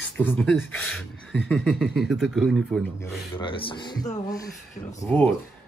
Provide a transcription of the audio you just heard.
Что значит? Я такого не понял. Не разбираюсь. Да, волосики растут. Вот.